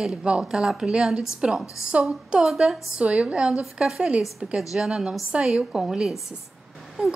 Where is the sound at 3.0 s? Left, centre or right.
Right.